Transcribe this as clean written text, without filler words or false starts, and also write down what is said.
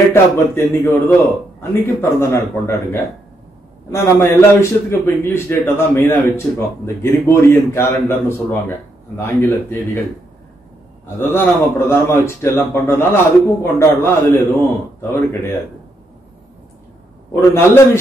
Date of birth என்னைக்கு வருதோ அன்னைக்கு பிறந்த நாள் கொண்டாடுங்க. ஏன்னா நம்ம எல்லா விஷயத்துக்கும் இப்போ இங்கிலீஷ் டேட்டை தான் மெயினாக வச்சிருக்கோம். இந்த கிரிகோரியன் கேலண்டர்னு சொல்லுவாங்க, அந்த ஆங்கில தேதிகள், அதை தான் நம்ம பிரதானமாக வச்சுட்டு எல்லாம் பண்றதுனால அதுக்கும் கொண்டாடலாம், அதுல எதுவும் தவறு கிடையாது. ஒரு நல்ல